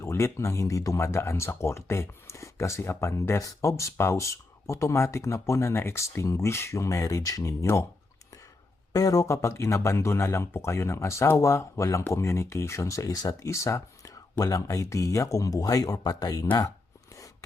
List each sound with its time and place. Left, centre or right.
0.0 s speech: left
8.9 s speech: left
14.3 s speech: left